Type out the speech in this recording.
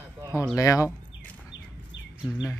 ຮອດແລ້ວນະ.